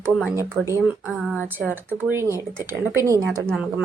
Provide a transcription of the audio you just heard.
ഉപ്പും മഞ്ഞൾപ്പൊടിയും ചേർത്ത് പുഴുങ്ങിയെടുത്തിട്ടുണ്ട്. പിന്നെ ഇതിനകത്തോട്ട് നമുക്ക്.